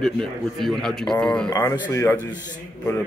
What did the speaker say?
It with you, and how'd you get through that? Honestly, I just put a